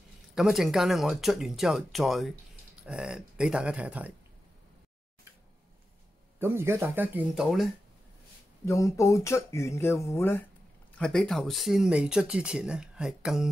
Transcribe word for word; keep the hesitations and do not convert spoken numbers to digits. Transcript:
咁一陣間咧，我捽完之後再誒俾大家睇一睇。咁而家大家見到咧，用布捽完嘅糊咧，係比頭先未捽之前咧係更